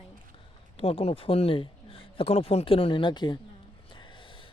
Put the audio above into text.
তোমার কোনো ফোন নেই? এখনও ফোন কেনো নি নাকি?